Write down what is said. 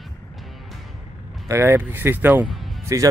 Da época que vocês estão. Vocês já